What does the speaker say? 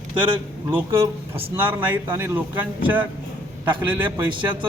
तर लोक फसणार नाहीत आणि लोकांच्या टाकलेल्या पैशाचं.